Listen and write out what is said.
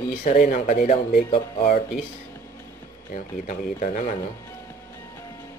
Isa rin ang kanilang makeup artist. Ayan, kitang-kita naman, no?